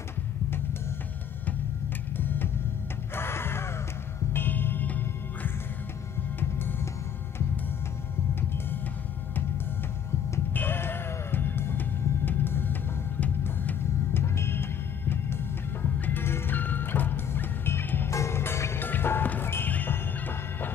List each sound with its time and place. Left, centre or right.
2.1 s music: left
3.2 s a sound: left
4.3 s music: left
10.5 s music: left